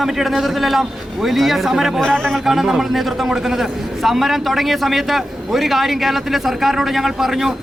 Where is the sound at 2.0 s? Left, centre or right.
Centre.